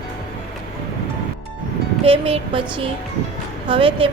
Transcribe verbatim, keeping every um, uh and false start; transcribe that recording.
બે મિનિટ પછી હવે તેમાં.